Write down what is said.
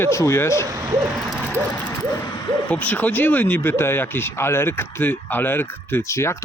Czujesz? Bo przychodziły niby te jakieś alerty, czy jak to